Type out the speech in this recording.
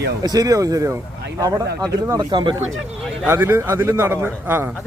ശരിയാവും ശരിയാവും. അവിടെ അതിൽ നടക്കാൻ പറ്റും. അതില് നടന്ന്. ആ.